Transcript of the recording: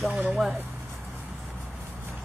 Going away.